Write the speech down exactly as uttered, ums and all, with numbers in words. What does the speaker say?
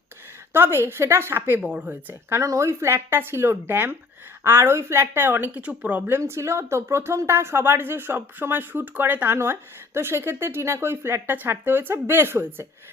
তবে সেটা সাপে বর হয়েছে, কারণ ওই ফ্ল্যাটটা ছিল ড্যাম্প, আর ওই ফ্ল্যাটটায় অনেক কিছু প্রবলেম ছিল। তো প্রথমটা সবার যে সব সময় শ্যুট করে তা নয়, তো সেক্ষেত্রে টিনাকে ওই ফ্ল্যাটটা ছাড়তে হয়েছে, বেশ হয়েছে।